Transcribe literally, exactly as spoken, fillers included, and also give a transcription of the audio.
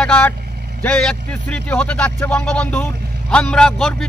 ঘাট যে একটি স্মৃতি হতে যাচ্ছে বঙ্গবন্ধুর, আমরা গর্বিত।